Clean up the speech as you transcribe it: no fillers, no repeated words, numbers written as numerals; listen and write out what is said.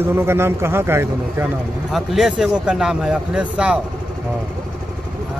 दोनों का नाम कहाँ का है? दोनों क्या नाम है? अखिलेश एगो का नाम है, अखिलेश साव। हाँ।